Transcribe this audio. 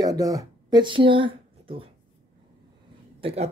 Ada page-nya tuh. Tag.